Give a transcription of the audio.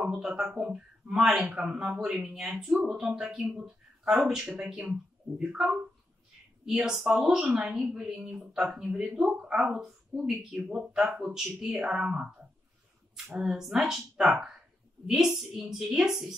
Вот о таком маленьком наборе миниатюр. Вот он таким вот, коробочка таким кубиком. И расположены они были не вот так, не в рядок, а вот в кубике вот так вот 4 аромата. Значит так, весь интерес и